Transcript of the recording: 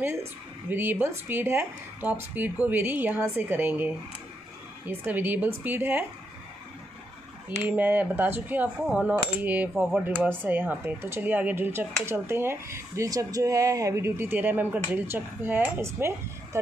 Variable speed है, तो आप स्पीड को वेरी यहाँ से करेंगे। ये इसका वेरिएबल स्पीड है, ये मैं बता चुकी हूँ आपको। ऑन ये फॉरवर्ड रिवर्स है यहाँ पे। तो चलिए आगे ड्रिल चक पे चलते हैं। ड्रिल चक जो है हैवी ड्यूटी 13 mm का ड्रिल चक है। इसमें।